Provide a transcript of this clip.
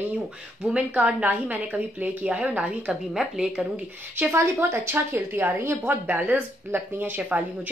हूँ। Women card ना ही मैंने कभी प्ले किया है और ना ही कभी मैं प्ले करूंगी। शेफाली बहुत अच्छा खेलती आ रही है, बहुत बैलेंस लगती है शेफाली मुझे।